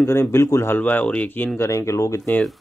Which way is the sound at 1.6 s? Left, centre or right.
Left.